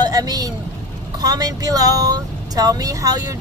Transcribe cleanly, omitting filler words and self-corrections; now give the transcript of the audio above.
I mean, comment below. Tell me how you're